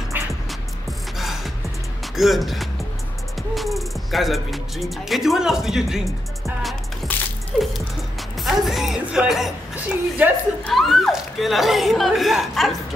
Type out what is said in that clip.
Good. Guys, I've been drinking. Katie, when last did you drink? It's like she just. Can I?